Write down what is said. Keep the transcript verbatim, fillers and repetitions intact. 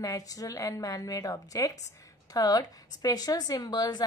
Natural and man-made objects. Third, special symbols.